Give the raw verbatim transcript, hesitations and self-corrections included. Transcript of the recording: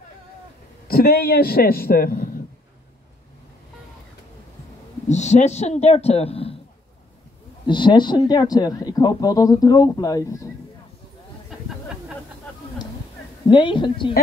tweeënzestig. zesendertig. zesendertig. Ik hoop wel dat het droog blijft. negentien.